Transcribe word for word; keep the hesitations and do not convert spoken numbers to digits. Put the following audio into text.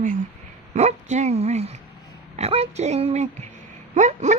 What?